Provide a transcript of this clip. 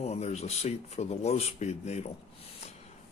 and there's a seat for the low-speed needle.